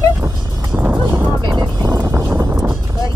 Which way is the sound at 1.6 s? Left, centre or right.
Right.